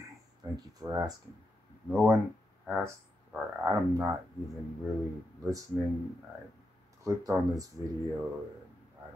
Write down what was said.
Thank you for asking. No one asked, or I'm not even really listening. I clicked on this video and I